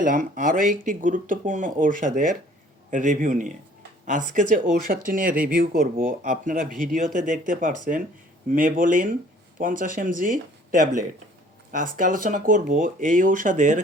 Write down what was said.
এলাম আরও একটি গুরুত্বপূর্ণ ঔষধের রিভিউ নিয়ে। আজকে যে ঔষধটি নিয়ে রিভিউ করব, আপনারা ভিডিওতে দেখতে পারছেন মেবোলিন 50 mg tablet. আজকে আলোচনা করব এই ঔষধের।